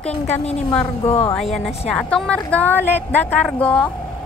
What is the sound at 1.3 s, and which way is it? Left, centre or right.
Speech, centre.